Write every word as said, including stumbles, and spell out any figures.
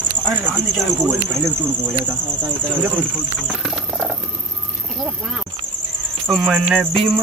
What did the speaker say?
अरे राम जाए को पहले चोर को जाता। मन भी।